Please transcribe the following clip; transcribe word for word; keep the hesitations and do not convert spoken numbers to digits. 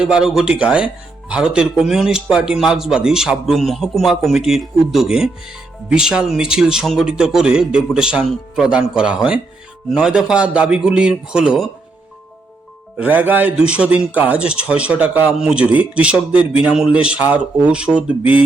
বারো ঘটিকায় ভারতের communist party মার্ক্সবাদী Sabroom মহকুমা কমিটির উদ্যোগে বিশাল মিছিল সংগঠিত করে ডেপুটেশন প্রদান করা হয়। নয় দফা দাবিগুলি হল: রেগায় দুশো দিন কাজ, ছয়শো টাকা মজুরি, কৃষকদের বিনামূল্যে সার, ঔষধ, বীজ।